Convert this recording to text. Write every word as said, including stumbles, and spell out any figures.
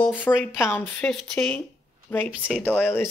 For three pounds fifty, rapeseed oil is.